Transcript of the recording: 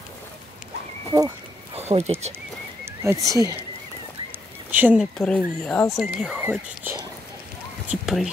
О, ходять. А ці чи не прив'язані ходять. Ті.